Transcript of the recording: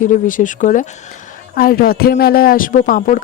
বিশেষ করে। আর রথের মেলায় আসবো, পাঁপড়।